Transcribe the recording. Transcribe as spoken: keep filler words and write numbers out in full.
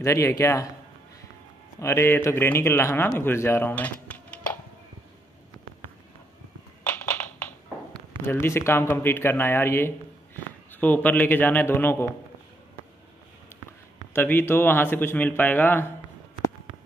इधर ही है क्या? अरे ये तो ग्रेनी के लहंगा में घुस जा रहा हूँ मैं। जल्दी से काम कंप्लीट करना है यार, ये इसको ऊपर लेके जाना है दोनों को, तभी तो वहाँ से कुछ मिल पाएगा।